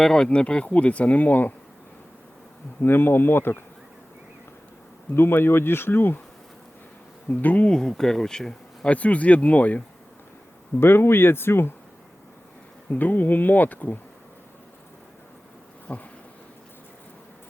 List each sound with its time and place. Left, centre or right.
0.0 s speech: centre; by 1.5 s left
2.8 s speech: left
5.1 s speech: left
7.3 s speech: left
7.7 s speech: centre
8.9 s speech: left
10.8 s speech: left
12.9 s speech: left
15.9 s speech: left